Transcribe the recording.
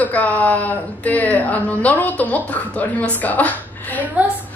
とかって乗ろうと思ったことありますか？あります。